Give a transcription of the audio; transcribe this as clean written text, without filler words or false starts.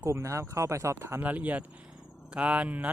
กลุ่มนะครับ เข้าไปสอบถามรายละเอียด การนัด